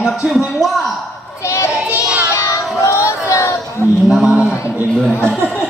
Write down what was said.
ครับชื่อเพลงว่า เจ็บที่ยังรู้สึก มีหน้ามาราคากันเองด้วยนะครับ